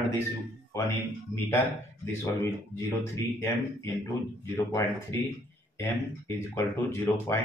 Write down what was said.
This one in meter, this will be 03 m into 0.3 m is equal to 0.